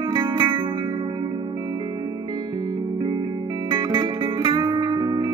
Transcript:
(no speech)